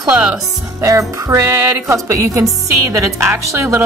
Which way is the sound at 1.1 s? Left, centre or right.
Right.